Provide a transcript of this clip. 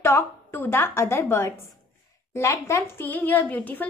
Talk to the other birds. Let them feel your beautiful.